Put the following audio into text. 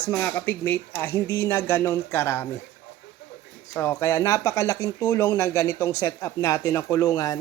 Mga kapigmate, hindi na ganon karami. So, kaya napakalaking tulong ng ganitong setup natin ng kulungan.